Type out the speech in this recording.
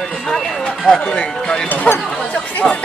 あ、これ、直接。